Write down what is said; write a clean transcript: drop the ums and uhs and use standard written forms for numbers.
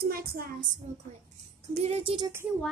To my class real quick. Computer teacher, can you watch?